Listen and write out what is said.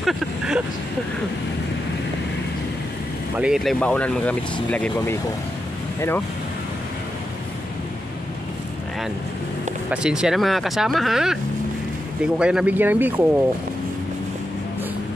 Maliit lang yung baonan mga kamitis, nilagyan ko biko. Ayan o. Ayan. Pasensya na mga kasama ha. Hindi ko kayo nabigyan ng biko.